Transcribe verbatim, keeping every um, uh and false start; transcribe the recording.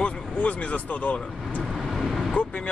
Uzmi, uzmi za sto dolara. Kupim.